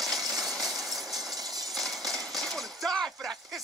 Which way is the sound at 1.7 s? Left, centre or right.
Centre.